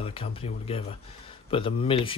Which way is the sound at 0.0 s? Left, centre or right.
Centre.